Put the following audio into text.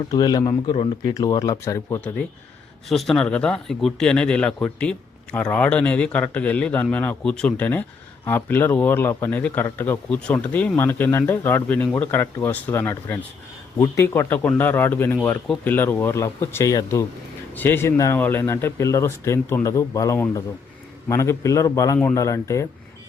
12 mmకి 2 ఫీట్లు ఓవర్లాప్ సరిపోతుంది. చూస్తున్నారు కదా, ఈ గుట్టి అనేది ఇలా కొట్టి ఆ రాడ్ అనేది కరెక్ట్గా వెళ్ళి దాని మీద కూర్చుంటేనే ఆ పిల్లర్ ఓవర్లాప్ అనేది కరెక్ట్గా కూర్చుంటుంది. మనకేంటంటే రాడ్ బెండింగ్ కూడా కరెక్ట్గా వస్తుంది అన్నట్టు ఫ్రెండ్స్. గుట్టి కొట్టకుండా రాడ్ బెండింగ్ వరకు పిల్లర్ ఓవర్లాప్ చేయొద్దు. చేసిన దానివల్ల ఏంటంటే పిల్లరు స్ట్రెంత్ ఉండదు, బలం ఉండదు. మనకి పిల్లర్ బలంగా ఉండాలంటే